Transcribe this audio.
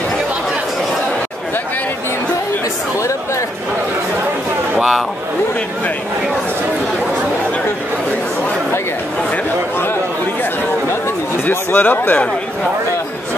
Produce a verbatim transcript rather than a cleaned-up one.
That guy didn't even pay. He just slid up there. Wow. Who didn't pay? That guy. What do you got? Nothing. He just slid up there. Uh,